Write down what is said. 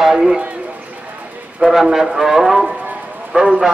သရဏဂုံ သုံးပါး။